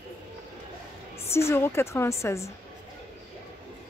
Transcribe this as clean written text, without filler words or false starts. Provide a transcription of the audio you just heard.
6,96 €.